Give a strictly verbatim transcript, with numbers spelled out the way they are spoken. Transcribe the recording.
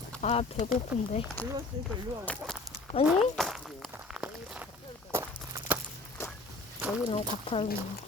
아, 배고픈데. 일로 왔으니까 일로 와볼까? 아니? 여기 너무 가파르네.